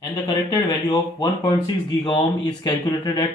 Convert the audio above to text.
And the corrected value of 1.6 gigaohm is calculated at